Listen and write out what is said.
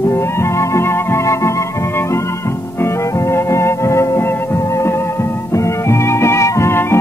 (no speech)